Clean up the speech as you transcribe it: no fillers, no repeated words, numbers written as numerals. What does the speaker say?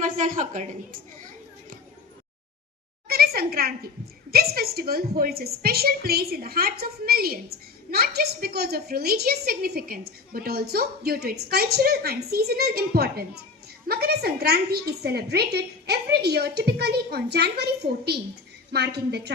Universal occurrence. Makara Sankranti. This festival holds a special place in the hearts of millions, not just because of religious significance, but also due to its cultural and seasonal importance. Makara Sankranti is celebrated every year, typically on January 14th, marking the